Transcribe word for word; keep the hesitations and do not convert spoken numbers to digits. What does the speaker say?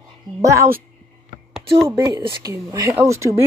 But I was too busy. Excuse me. I was too busy.